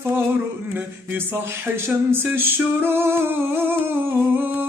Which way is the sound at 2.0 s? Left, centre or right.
Right.